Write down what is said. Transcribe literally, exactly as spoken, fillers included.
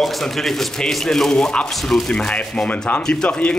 Natürlich das Paisley-Logo absolut im Hype momentan. Gibt auch